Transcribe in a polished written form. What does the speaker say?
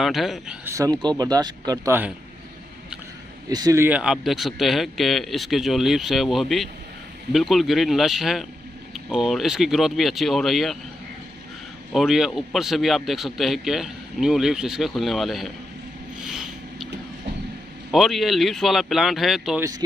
Plant है, सन को बर्दाश्त करता है, इसीलिए आप देख सकते हैं कि इसके जो लीव्स है वह भी बिल्कुल ग्रीन लश है और इसकी ग्रोथ भी अच्छी हो रही है। और ये ऊपर से भी आप देख सकते हैं कि न्यू लीव्स इसके खुलने वाले हैं। और ये लीव्स वाला प्लांट है तो इसकी।